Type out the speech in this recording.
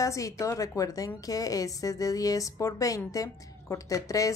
Pedacitos, recuerden que este es de 10 por 20, corté 3.